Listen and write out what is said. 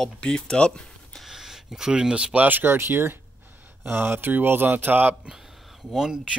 All beefed up, including the splash guard here. Three welds on the top, one.